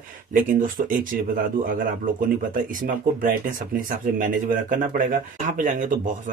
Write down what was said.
लेकिन दोस्तों एक चीज बता दूं, अगर आप लोग को नहीं पता, इसमें आपको ब्राइटनेस अपने हिसाब से मैनेज वगैरह करना पड़ेगा। यहाँ पे जाएंगे तो बहुत।